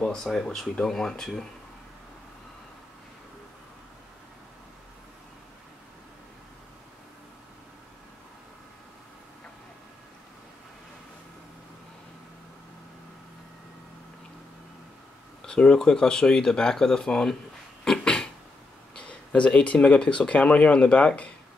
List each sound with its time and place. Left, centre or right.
0.0 s speech: centre
15.4 s speech: centre
17.8 s a sound: centre
18.9 s speech: centre